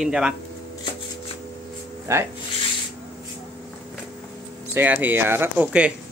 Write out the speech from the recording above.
Chào bạn. Đấy. Xe thì rất ok.